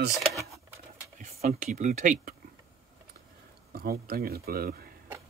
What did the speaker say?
A funky blue tape. The whole thing is blue.